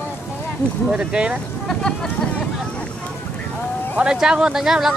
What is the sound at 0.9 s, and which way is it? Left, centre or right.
Speech, centre.